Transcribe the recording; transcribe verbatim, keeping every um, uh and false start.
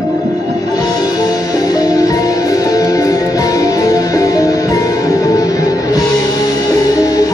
(no speech)